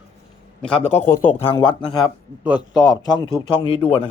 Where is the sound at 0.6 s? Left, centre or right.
Centre.